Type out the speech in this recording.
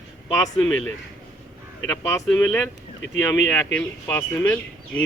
5 ml এর, এটা 5 ml এর, এটি আমি 5 ml।